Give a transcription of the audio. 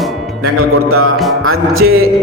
ഞങ്ങൾ കൊടുത്ത 5.